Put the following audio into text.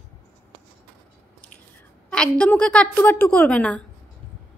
একদম ওকে কাট্টু বাট্টু করবে না।